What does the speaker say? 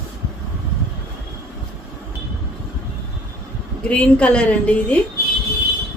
Green colour అండి ఇది.